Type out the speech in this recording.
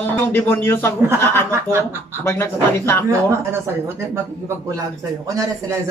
Yung demonyo sa ano ko, pag nagsasalita ko. Ano sa'yo? What if makikipag-collab sa'yo? Kunyari sila.